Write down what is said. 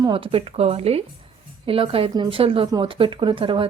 మూత పెట్టుకోవాలి. ఇలా ఒక 5 నిమిషాలు మూత పెట్టుకున్న తర్వాత.